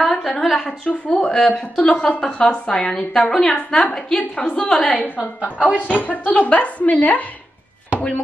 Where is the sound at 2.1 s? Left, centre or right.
Centre.